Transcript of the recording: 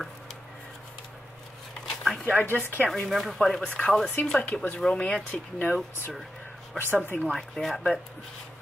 I just can't remember what it was called. It seems like it was Romantic Notes or something like that. But